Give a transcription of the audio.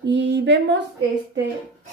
Y vemos.